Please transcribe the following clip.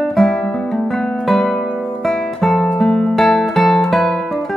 (no speech)